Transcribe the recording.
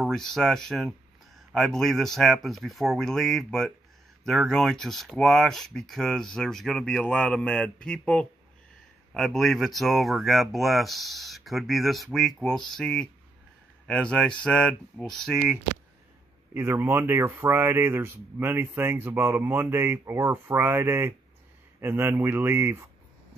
Recession. I believe this happens before we leave, but they're going to squash because there's going to be a lot of mad people. I believe it's over. God bless. Could be this week. We'll see. As I said, we'll see either Monday or Friday. There's many things about a Monday or a Friday, and then we leave.